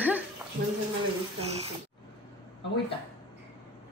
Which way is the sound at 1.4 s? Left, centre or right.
Centre.